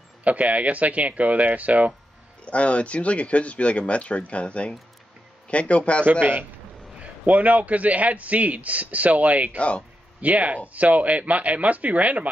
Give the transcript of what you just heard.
Okay, I guess I can't go there, so... I don't know, it seems like it could just be like a Metroid kind of thing. Can't go past that. Could be. Well, no, because it had seeds, so like... Oh. Yeah, cool. So it must be randomized.